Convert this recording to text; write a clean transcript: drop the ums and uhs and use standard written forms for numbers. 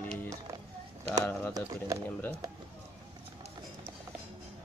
তার আলাদা করে নিই আমরা।